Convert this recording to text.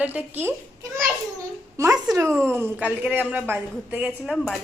এটা কি? মাশরুম। কালকে আমরা ঘুরতে গেছিলাম।